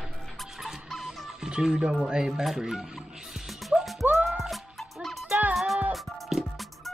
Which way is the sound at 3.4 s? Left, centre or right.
Centre.